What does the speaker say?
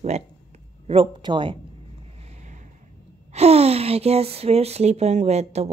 Wet rope toy. I guess we're sleeping with the